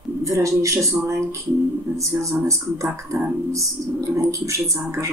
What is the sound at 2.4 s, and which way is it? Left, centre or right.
Speech, right.